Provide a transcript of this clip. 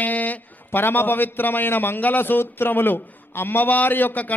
పరమ పవిత్రమైన మంగళసూత్రములు అమ్మవారి యొక్క.